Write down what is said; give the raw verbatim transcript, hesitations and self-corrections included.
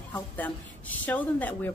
Help them, show them that we're